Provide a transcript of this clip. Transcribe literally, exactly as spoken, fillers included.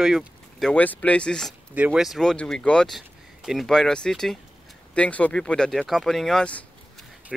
You the worst places, the worst roads we got in Beira City. Thanks for people that they're accompanying us.